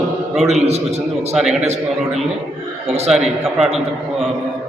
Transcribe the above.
రౌడీలు తీసుకొచ్చింది. ఒకసారి వెంకటేశ్వర రౌడీల్ని, ఒకసారి కపరాటల.